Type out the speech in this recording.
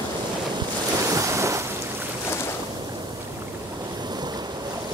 (no speech)